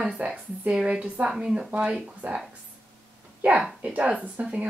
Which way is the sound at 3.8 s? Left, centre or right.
Centre.